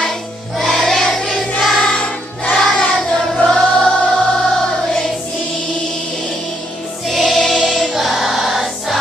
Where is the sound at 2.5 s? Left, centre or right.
Centre.